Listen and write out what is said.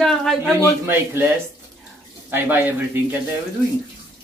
You need make list. I buy everything and I will doing.